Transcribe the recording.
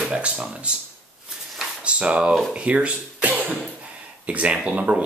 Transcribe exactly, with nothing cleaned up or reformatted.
Exponents. So here's example number one.